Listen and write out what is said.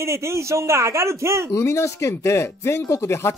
けでテンションが上がる県。海なし県って全国で8